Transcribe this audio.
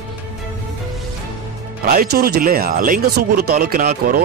ರಾಯಚೂರು ಜಿಲ್ಲೆಯ ಲಿಂಗಸೂಗೂರು ತಾಲೂಕಿನ.